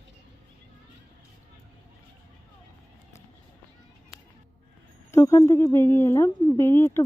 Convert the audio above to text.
তো ওখান থেকে বেরিয়ে এলাম, বেরিয়ে একটা।